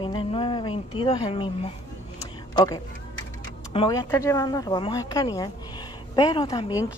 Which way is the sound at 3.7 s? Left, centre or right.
Centre.